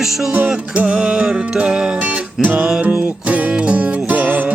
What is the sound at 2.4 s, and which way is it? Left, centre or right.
Music, right.